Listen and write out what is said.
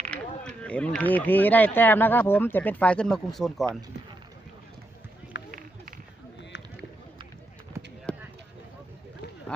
MPP ได้แต้มนะครับผมจะเป็นฝ่ายขึ้นมาคุมโซนก่อน